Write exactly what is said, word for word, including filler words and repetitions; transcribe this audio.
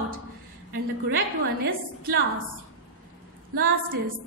And the correct one is class. Last is.